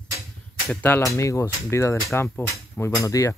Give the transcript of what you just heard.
¿Qué tal, amigos? Vida del Campo, muy buenos días.